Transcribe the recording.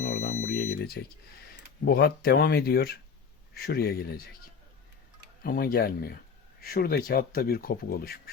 Oradan buraya gelecek. Bu hat devam ediyor. Şuraya gelecek. Ama gelmiyor. Şuradaki hatta bir kopuk oluşmuş.